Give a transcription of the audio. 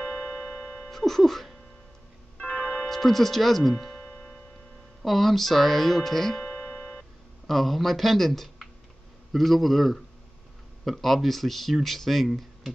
Whew. It's Princess Jasmine. Oh, I'm sorry. Are you okay? Oh, my pendant. It is over there. That obviously huge thing.